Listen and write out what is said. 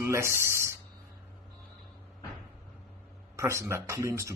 Person that claims to